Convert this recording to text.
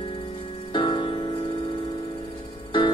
(no speech)